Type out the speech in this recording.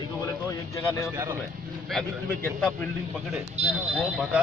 बोले तो एक जगह नहीं होता तुम्हें। अभी तुम्हें कितना बिल्डिंग पकड़े वो बता।